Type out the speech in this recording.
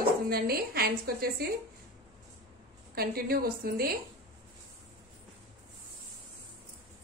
వస్తుందండి. హ్యాండ్స్కి వచ్చేసి కంటిన్యూ వస్తుంది.